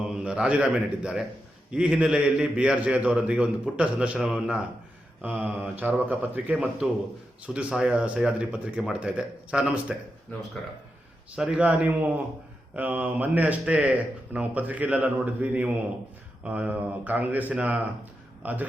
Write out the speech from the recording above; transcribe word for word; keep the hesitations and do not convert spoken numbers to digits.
ರಾಜೀನಾಮೆ ನೀಡಿದ್ದಾರೆ. ಈ ಹಿನ್ನೆಲೆಯಲ್ಲಿ ಬಿ ಆರ್ ಜಯಂತ್ ಅವರೊಂದಿಗೆ ಒಂದು ಪುಟ್ಟ ಸಂದರ್ಶನವನ್ನು ಚಾರ್ವಾಕ ಪತ್ರಿಕೆ ಮತ್ತು ಸುದ್ದಿ ಸಾಯ ಸಹ್ಯಾದ್ರಿ ಪತ್ರಿಕೆ ಮಾಡ್ತಾ ಇದೆ. ಸರ್, ನಮಸ್ತೆ. ನಮಸ್ಕಾರ. ಸರ್, ಈಗ ನೀವು ಆ, ಮೊನ್ನೆ ಅಷ್ಟೇ ನಾವು ಪತ್ರಿಕೆಯಲ್ಲೆಲ್ಲ ನೋಡಿದ್ವಿ, ನೀವು ಆ, ಕಾಂಗ್ರೆಸ್ಸಿನ ಅಧಿಕೃತ.